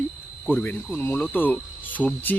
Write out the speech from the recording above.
করবেন। মূলত সবজি।